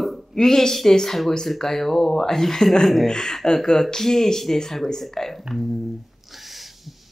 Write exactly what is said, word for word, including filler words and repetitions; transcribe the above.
위기의 시대에 살고 있을까요? 아니면은 네. 어, 그 기회의 시대에 살고 있을까요? 음.